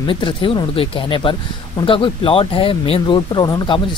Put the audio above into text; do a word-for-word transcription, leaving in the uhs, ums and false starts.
मित्र थे, उन्होंने कहने पर उनका कोई प्लॉट है मेन रोड पर, उन्होंने कहा मुझे।